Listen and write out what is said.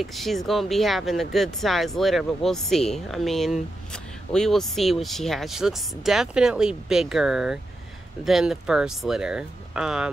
She's going to be having a good size litter, but we'll see. I mean, we will see what she has. She looks definitely bigger than the first litter.